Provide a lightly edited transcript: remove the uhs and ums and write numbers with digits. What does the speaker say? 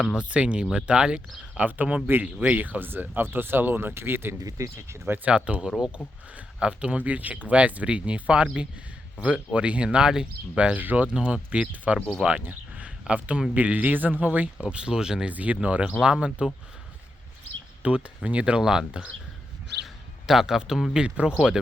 Темно-синій металік. Автомобіль виїхав з автосалону квітень 2020 року. Автомобільчик весь в рідній фарбі, в оригіналі, без жодного підфарбування. Автомобіль лізинговий, обслужений згідно регламенту тут, в Нідерландах. Так, автомобіль проходив.